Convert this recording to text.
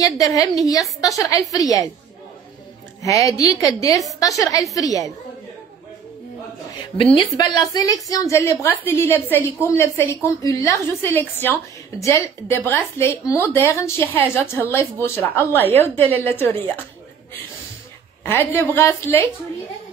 درهم اللي هي 16000 ريال. هادي كدير 16000 ريال. بالنسبة la sélection ديال les bracelets اللي لابسه لكم une large sélection ديال des bracelets modernes، شي حاجة تهلاي في بشرى. الله يا ودي لاله توريه. هاد les bracelets.